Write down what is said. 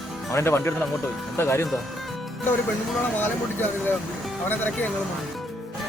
അവനെന്റെ വണ്ടി എടുത്ത് അങ്ങോട്ട് പോയി. എന്താ കാര്യം എന്താ? ഒരു പെൺപിള്ളെ മാലം പൊട്ടിച്ചാ അവനെ തിരക്കി ഞങ്ങൾ.